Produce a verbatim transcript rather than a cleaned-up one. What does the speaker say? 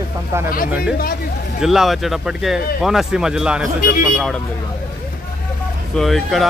సంత అనేది ఉందండి. జిల్లా వచ్చేటప్పటికే కోనసీమ జిల్లా అనేసి చెప్పుకొని రావడం జరిగింది. సో ఇక్కడ.